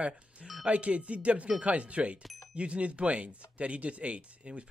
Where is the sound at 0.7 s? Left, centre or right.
Right.